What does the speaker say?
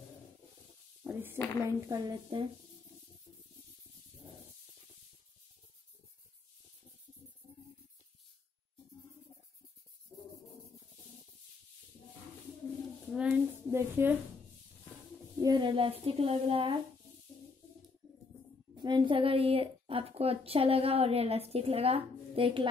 और इससे ब्लेंड कर लेते हैं। फ्रेंड्स देखिए ये रियलिस्टिक लग रहा है। फ्रेंड्स अगर ये आपको अच्छा लगा और रियलिस्टिक लगा तो एक